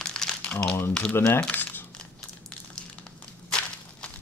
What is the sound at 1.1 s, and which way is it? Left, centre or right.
Speech, left.